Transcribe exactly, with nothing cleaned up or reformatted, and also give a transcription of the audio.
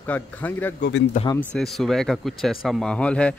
का घांघरिया गोविंद धाम से सुबह का कुछ ऐसा माहौल है।